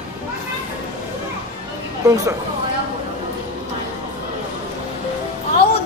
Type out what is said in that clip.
똥 싸. 아우.